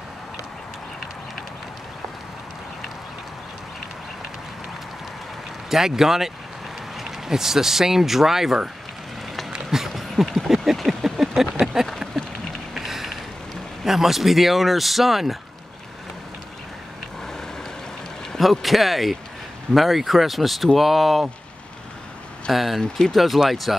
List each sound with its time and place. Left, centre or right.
5.7 s speech: centre
9.7 s a sound: centre
13.8 s speech: centre
18.4 s speech: centre
22.5 s speech: centre
22.8 s speech: centre
23.1 s speech: centre